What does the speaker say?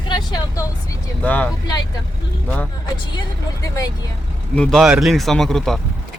Краще авто у світі. Да. Купляйте. Да. А чи є тут мультимедіа? Ну да, R-Link сама крута.